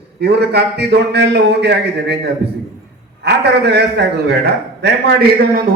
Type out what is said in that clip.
ಇವರು ಕತ್ತಿ ದೊಣ್ಣೆಲ್ಲ ಹೋಗಿ ಆಗಿದೆ ರೇಂಜ್ ಆಫೀಸಿಗೆ. ಆ ತರದ ವ್ಯವಸ್ಥೆ ಆಗೋದು ಬೇಡ. ದಯಮಾಡಿ ಇದನ್ನೊಂದು.